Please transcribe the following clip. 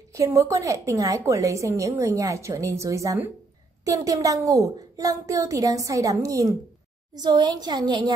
khiến mối quan hệ tình ái của lấy danh nghĩa người nhà trở nên rối rắm. Tiêm Tiêm đang ngủ, Lăng Tiêu thì đang say đắm nhìn. Rồi anh chàng nhẹ nhàng.